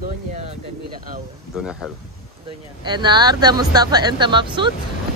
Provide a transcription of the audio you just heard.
الدنيا جميلة قوي. الدنيا حلوة. الدنيا. النهارده مصطفى انت مبسوط؟